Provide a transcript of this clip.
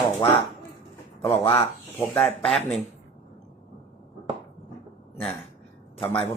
บอกว่าพบได้แป๊บหนึ่ง นะ ทำไมผม